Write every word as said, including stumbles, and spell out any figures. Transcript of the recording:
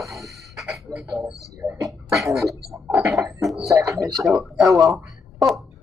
And second, so, oh well. Oh.